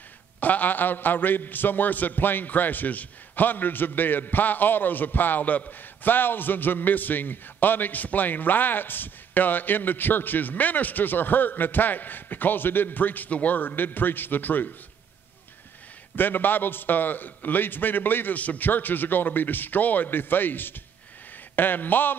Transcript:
I read somewhere it said plane crashes, hundreds of dead, autos are piled up, thousands are missing, unexplained, riots in the churches. Ministers are hurt and attacked because they didn't preach the word and didn't preach the truth. Then the Bible leads me to believe that some churches are going to be destroyed, defaced. And moms